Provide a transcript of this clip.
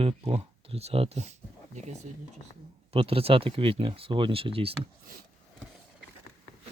По 30. Яке сьогодні число? По 30 квітня, сьогодні ще дійсно.